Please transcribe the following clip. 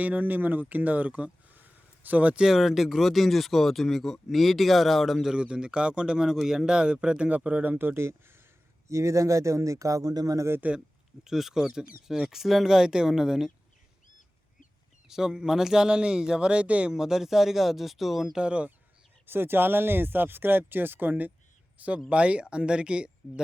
నుండి మనకు కింద వరకు సో వచ్చేటువంటి గ్రోతింగ్ చూసుకోవచ్చు, మీకు నీట్గా రావడం జరుగుతుంది. కాకుంటే మనకు ఎండ విపరీతంగా పెరగడంతో ఈ విధంగా అయితే ఉంది. కాకుంటే మనకైతే చూసుకోవచ్చు, సో ఎక్సలెంట్గా అయితే ఉన్నదని. సో మన ఛానల్ని ఎవరైతే మొదటిసారిగా చూస్తూ ఉంటారో సో ఛానల్ని సబ్స్క్రైబ్ చేసుకోండి. సో బాయ్ అందరికీ.